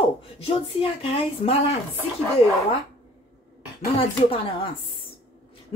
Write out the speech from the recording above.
Jodi a guys, maladi ki deyò a, maladi yo pa nan rans.